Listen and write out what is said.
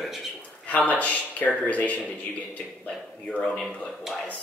How much characterization did you get to, like, your own input-wise?